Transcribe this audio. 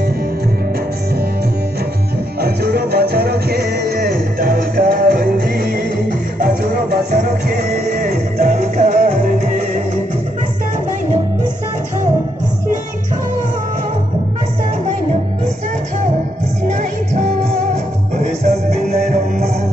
Achuro bacharo khe talka roindi, achuro bacharo khe talka roindi. Asa bai no bsa thao naithao, asa bai no bsa thao naithao. Boisak binai roma.